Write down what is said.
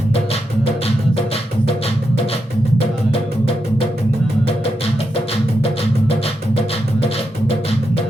నా సమస్తమా, నాలో ఉన్న నా సమస్తమా, నాలో ఉన్న.